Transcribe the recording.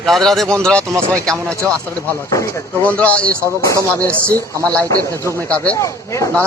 রাধে রাধে বন্ধুরা, তোমরা সবাই কেমন আছো? আশা করি ভালো আছো। তো বন্ধুরা, এই সর্বপ্রথম আমি এসেছি আমার লাইফে ফেসবুক মেটাবে। নানা।